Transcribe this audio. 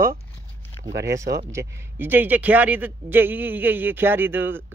분갈이 해서 이제 개아리도 이제 이게 개아리도.